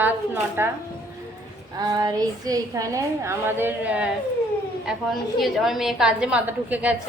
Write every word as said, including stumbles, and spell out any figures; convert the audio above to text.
রাত নটা। আর এই যে এইখানে আমাদের এখন কি হয়েছে, আমার মেয়ে কাজে মাথা ঢুকে গেছে।